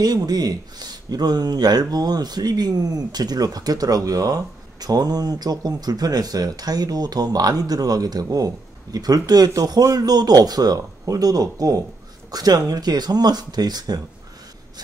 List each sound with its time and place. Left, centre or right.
0.0 s speech: right